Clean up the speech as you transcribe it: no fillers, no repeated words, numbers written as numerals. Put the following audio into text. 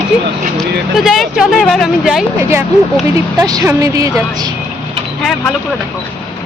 তো যাই হোক, চলো এবার আমি যাই। এই যে এখন অভিদীপ্তার সামনে দিয়ে যাচ্ছি। হ্যাঁ, ভালো করে দেখো।